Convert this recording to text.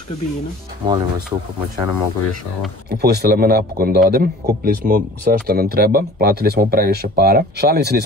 Kabina. Molim vas upomoć, ja ne mogu više ovo. Pustila me napokon da odem. Kupili smo sve što nam treba, platili smo previše para. Šalim se, nismo.